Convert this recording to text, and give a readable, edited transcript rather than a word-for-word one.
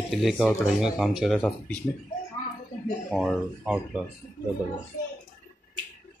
तिले का और कढ़ाई का काम चल रहा है साथ बीच में और आउट क्लास ज़बरदस्त।